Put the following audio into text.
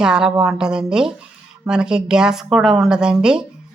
చాలా బాగుంటుందండి. మనకి గ్యాస్ కూడా ఉండదండి.